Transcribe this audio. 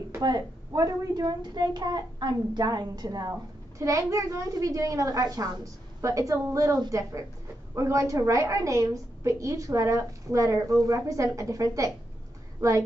But what are we doing today, Kat? I'm dying to know. Today we are going to be doing another art challenge, but it's a little different. We're going to write our names, but each letter will represent a different thing. Like